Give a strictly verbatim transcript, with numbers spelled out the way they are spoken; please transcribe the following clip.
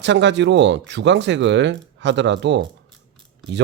마찬가지로 주광색을 하더라도 이